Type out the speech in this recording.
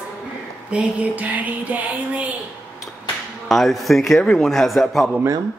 They get dirty daily. I think everyone has that problem, ma'am.